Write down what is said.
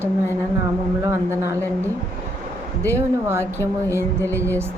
ఆయన నామంలో వందనాలండి. దేవుని వాక్యము ఏం తెలియజేస్తుంది?